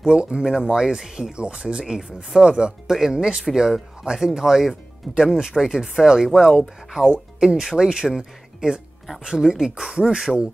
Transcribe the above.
will minimize heat losses even further. But in this video, I think I've demonstrated fairly well how insulation is absolutely crucial.